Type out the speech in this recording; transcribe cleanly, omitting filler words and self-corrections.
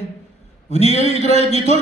В нее играют не только